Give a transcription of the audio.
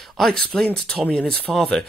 I explained to Tommy and his father.